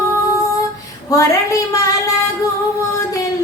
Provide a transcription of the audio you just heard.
ಹೊರಳಿ ಮಲಗುವುದೆಲ್ಲ.